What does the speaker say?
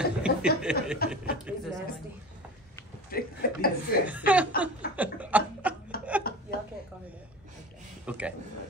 Big nasty. Y'all can't call her that. Okay.